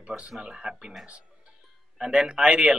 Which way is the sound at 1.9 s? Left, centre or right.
Right.